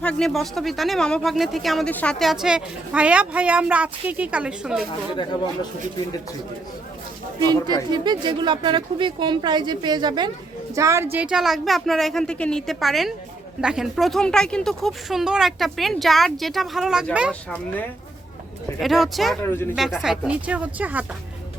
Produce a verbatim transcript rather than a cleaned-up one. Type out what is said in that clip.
ভাগ্নে বস্ত্রবিতানে মামা ভাগ্নে থেকে আমাদের সাথে আছে ভাইয়া। ভাইয়া, আমরা আজকে কি কালেকশন দেখবো? আজকে দেখাবো আমরা সুতি printed three piece. Printed three piece, যেগুলো আপনারা খুবই কম প্রাইজে পেয়ে যাবেন। যার যেটা লাগবে আপনারা এখান থেকে নিতে পারেন। দেখেন, প্রথমটাই কিন্তু খুব সুন্দর একটা প্রিন্ট, যার যেটা ভালো লাগবে। সামনে। এটা হচ্ছে ব্যাক সাইড, নিচে হচ্ছে হাতা।